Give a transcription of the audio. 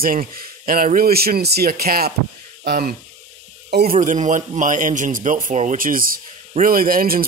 And I really shouldn't see a cap over than what my engine's built for, which is really the engine's